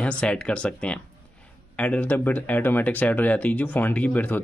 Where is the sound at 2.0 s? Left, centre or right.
Left.